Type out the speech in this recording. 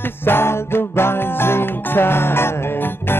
Beside the rising tide.